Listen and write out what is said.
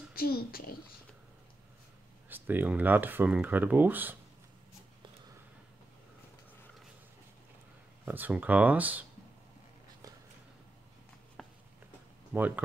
GJ. It's the young lad from Incredibles. That's from Cars. Mike.